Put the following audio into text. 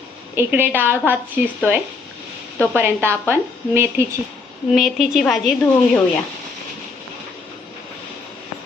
इकडे डाळ भात शिजतोय, तोपर्यंत आपण मेथीची भाजी धुवून घेऊया.